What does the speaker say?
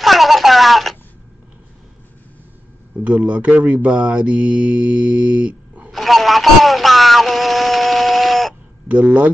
Time to get to work. Good luck, everybody. Good luck, everybody. Good luck,